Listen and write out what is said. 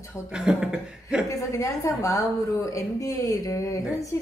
저도 그래서 그냥 항상 마음으로 MBA를 현실.